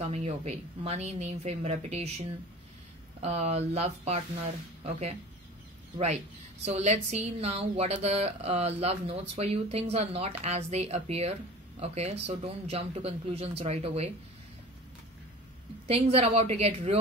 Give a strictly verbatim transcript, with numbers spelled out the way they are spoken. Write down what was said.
Coming your way. Money, name, fame, reputation, uh, love partner. Okay, right. So let's see now what are the uh, love notes for you. Things are not as they appear. Okay, so don't jump to conclusions right away. Things are about to get real.